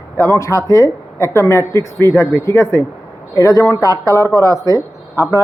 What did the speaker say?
এবং সাথে একটা ম্যাট্রিক্স ফ্রি থাকবে, ঠিক আছে? এটা যেমন কাঠ কালার করা আছে, আপনারা।